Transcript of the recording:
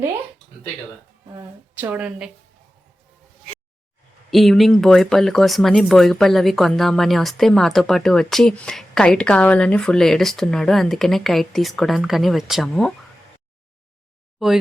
అంతే కదా. చూడండి. ఈవినింగ్ బోయపల్లి కోసమని బోయిపల్లి అవి కొందామని వస్తే మాతో పాటు వచ్చి కైట్ కావాలని ఫుల్ ఏడుస్తున్నాడు. అందుకనే కైట్ తీసుకోవడానికని వచ్చాము.